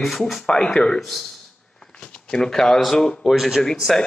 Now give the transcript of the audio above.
Foo Fighters, que no caso hoje é dia 27.